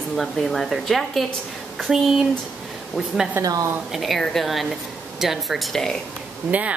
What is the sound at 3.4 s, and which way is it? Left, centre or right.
Speech, right.